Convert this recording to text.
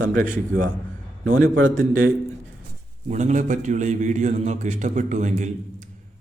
സംരക്ഷിക്കുക. നോനിപ്പഴത്തിന്റെ ഗുണങ്ങളെപ്പറ്റിയുള്ള ഈ വീഡിയോ നിങ്ങൾക്ക് ഇഷ്ടപ്പെട്ടുവെങ്കിൽ.